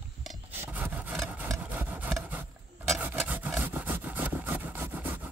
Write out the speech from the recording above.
(no speech)